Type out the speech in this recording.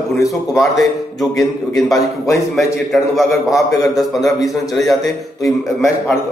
भुवनेश्वर कुमार ने जो गेंदबाजी की वहीं से मैच ये टर्न हुआ। अगर वहां पे अगर 10, 15, 20 रन चले जाते तो ये मैच भारत।